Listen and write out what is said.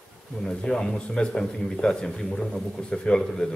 Bună ziua, mulțumesc pentru invitație. În primul rând, mă bucur să fiu alături de